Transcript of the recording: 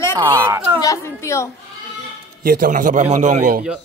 Ah. Ya sintió. Y esta es una sopa de mondongo.